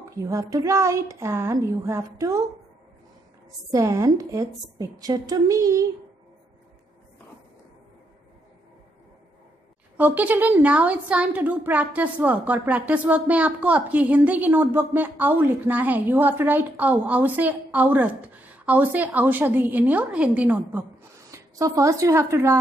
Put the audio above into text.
You have to write and you have to send its picture to me. Okay children, now it's time to do practice work. और practice work में आपको आपकी हिंदी की notebook में औ लिखना है। You have to write औ, औ से औरत, औ से औषधि in your Hindi notebook. So first you have to